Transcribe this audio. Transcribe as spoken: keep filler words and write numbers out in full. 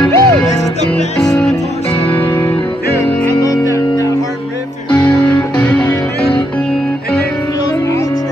This is the best guitar solo. Dude, I love that, that hard riff. And then Phil's outro.